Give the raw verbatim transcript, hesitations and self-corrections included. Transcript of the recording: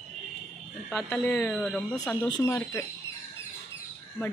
பார்த்தாலே ரொம்ப சந்தோஷமாக இருக்குது.